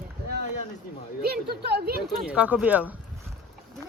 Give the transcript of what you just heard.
Я не знімаю. Він тут. Kako bijelo?